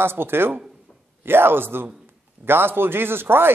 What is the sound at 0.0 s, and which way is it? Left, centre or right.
A man's voice, right.